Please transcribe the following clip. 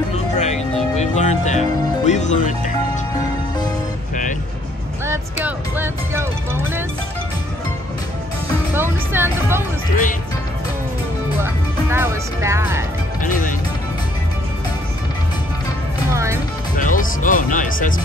No Dragon League. We've learned that. We've learned that. Okay. Let's go. Let's go. Bonus. Bonus and the bonus. 3. Ooh, that was bad. Anything. Come on. Bells. Oh, nice. That's